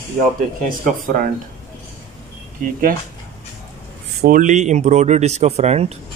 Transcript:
ये आप देखें इसका फ्रंट, ठीक है, फुल्ली एम्ब्रॉयडर्ड इसका फ्रंट।